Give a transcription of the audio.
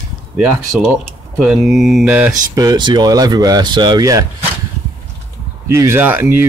the axle up and spurts the oil everywhere. So yeah, use that and